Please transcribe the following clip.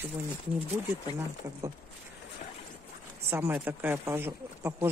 Не будет, она как бы самая такая похожая.